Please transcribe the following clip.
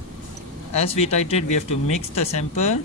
As we titrate, we have to mix the sample.